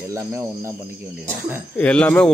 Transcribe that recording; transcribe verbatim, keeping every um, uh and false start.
எல்லாமே ஒன்றா பண்ணிக்க வேண்டியது. எல்லாமே.